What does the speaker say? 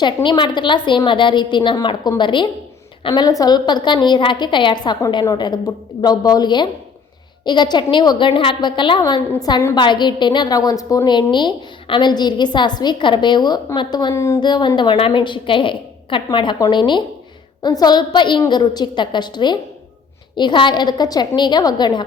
ಚಟ್ನಿ ಮಾಡ್ತಿರಲ್ಲ, ಸೇಮ್ ಅದೇ ರೀತಿನ ಮಾಡ್ಕೊಂಬರ್ರಿ. ಆಮೇಲೆ ಒಂದು ಸ್ವಲ್ಪ ಅದಕ್ಕೆ ನೀರು ಹಾಕಿ ಕೈಯಾಡ್ಸಿ ಹಾಕೊಂಡೆ ನೋಡಿರಿ ಅದು ಬೌಲ್ಗೆ. ಈಗ ಚಟ್ನಿ ಒಗ್ಗರಣೆ ಹಾಕಬೇಕಲ್ಲ, ಒಂದು ಸಣ್ಣ ಬಾಳ್ಗೆ ಇಟ್ಟೇನಿ, ಅದ್ರಾಗ ಒಂದು ಸ್ಪೂನ್ ಎಣ್ಣೆ, ಆಮೇಲೆ ಜೀರಿಗೆ, ಸಾಸ್ವೆ, ಕರಿಬೇವು ಮತ್ತು ಒಂದು ಒಂದು ಒಣ ಮೆಣ್ಸಿನ್ಕಾಯಿ ಕಟ್ ಮಾಡಿ ಹಾಕ್ಕೊಂಡೇನಿ. ಒಂದು ಸ್ವಲ್ಪ ಹಿಂಗೆ ರುಚಿಗೆ ತಕ್ಕಷ್ಟು ರೀ. ಈಗ ಅದಕ್ಕೆ ಚಟ್ನಿಗೆ ಒಗ್ಗರಣೆ.